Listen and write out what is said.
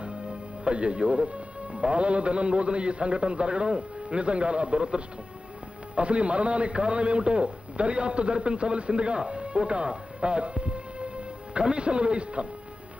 అయ్యయ్యో, బాలల దినం రోజున ఈ సంఘటన జరగడం నిజంగా నా దురదృష్టం. అసలు ఈ మరణానికి కారణమేమిటో దర్యాప్తు జరిపించవలసిందిగా ఒక కమిషన్ వేయిస్తాను.